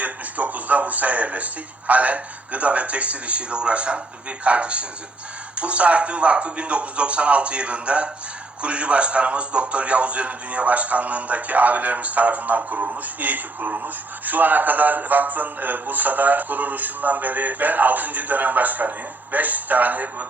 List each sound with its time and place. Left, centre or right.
0.0 s a man's voice: right